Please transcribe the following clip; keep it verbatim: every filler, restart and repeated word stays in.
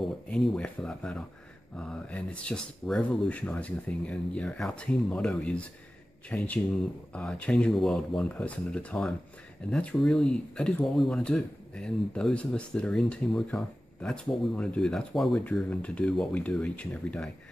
Or anywhere for that matter. Uh, and it's just revolutionizing the thing. And you know, our team motto is changing, uh, changing the world one person at a time. And that's really, that is what we want to do. And those of us that are in Team Wooqer, that's what we want to do. That's why we're driven to do what we do each and every day.